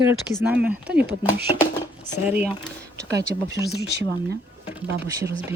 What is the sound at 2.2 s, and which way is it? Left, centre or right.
Speech, centre.